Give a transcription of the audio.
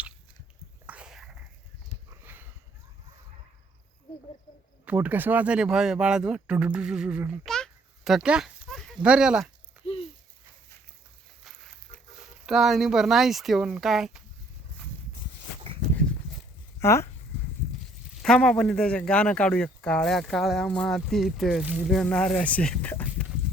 पोट कसं वाजायले भाई बाळा तू? तर क्या धर याला. टाळणी भर नाहीच ठेवून काय. हा, थांब, आपण त्याच्या गाणं काढू एक. काळ्या काळ्या मातीत झुलणाऱ्या शेतात.